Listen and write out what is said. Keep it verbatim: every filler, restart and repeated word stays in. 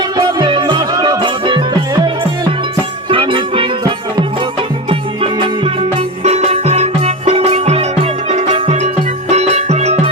করলে নষ্ট হবে দেহের দিল, স্বামী স্ত্রী যতই।